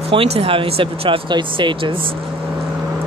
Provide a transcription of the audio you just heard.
Point in having separate traffic light stages.